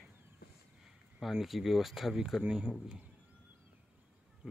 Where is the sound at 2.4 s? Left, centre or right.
Centre.